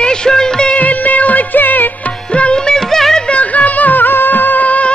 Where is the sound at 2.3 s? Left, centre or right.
Left.